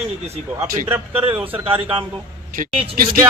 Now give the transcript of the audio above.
किसी को आप इंटरप्ट कर रहे हो सरकारी काम को। किसकी?